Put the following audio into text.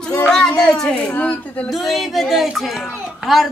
चूड़ा दै छै, दूधि दै छै। हर।